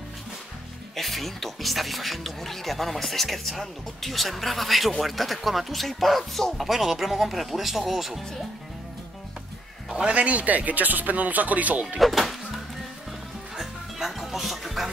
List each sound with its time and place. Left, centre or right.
0.9 s speech: centre
10.1 s speech: right
12.0 s music: centre